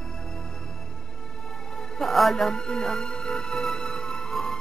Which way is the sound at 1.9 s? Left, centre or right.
Centre.